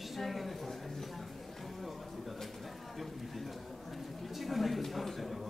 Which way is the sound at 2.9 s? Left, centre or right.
Centre.